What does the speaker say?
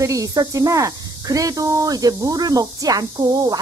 있었지만 그래도 이제 물을 먹지 않고.